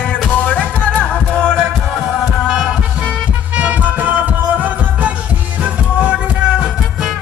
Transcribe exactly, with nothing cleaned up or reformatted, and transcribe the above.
गोड करा गोड करा, म्हाका व्हरून.